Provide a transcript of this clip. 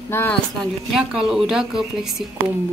Nah, selanjutnya kalau udah ke flexi combo.